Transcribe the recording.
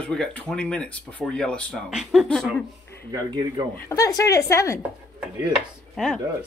We got 20 minutes before Yellowstone, so we got to get it going. I thought it started at 7. It is. Oh. It does.